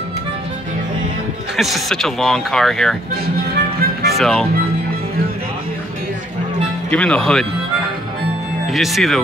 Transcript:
This is such a long car here. So, even the hood, you just see the